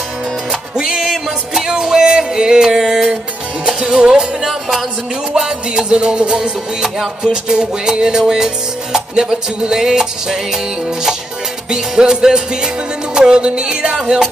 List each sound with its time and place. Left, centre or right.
0.5 s music: centre
11.7 s music: centre